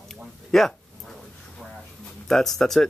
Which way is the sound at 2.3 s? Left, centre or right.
Centre.